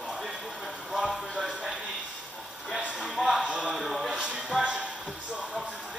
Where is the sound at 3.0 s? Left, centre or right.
Centre.